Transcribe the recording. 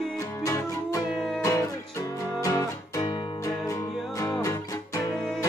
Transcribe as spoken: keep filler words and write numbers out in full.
Keep you in a jar and your